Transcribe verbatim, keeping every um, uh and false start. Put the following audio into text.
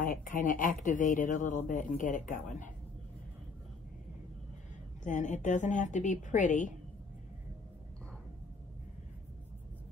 I kind of activate it a little bit and get it going. Then it doesn't have to be pretty.